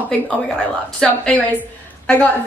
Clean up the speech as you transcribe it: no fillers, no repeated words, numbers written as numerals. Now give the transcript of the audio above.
Oh my god, I loved. So anyways, I got